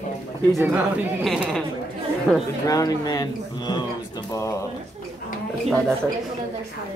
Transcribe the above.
He's a drowning man. The drowning man blows the ball. That's not epic.